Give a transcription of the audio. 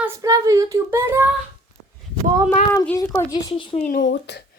Sprawy youtubera, bo mam tylko 10 minut.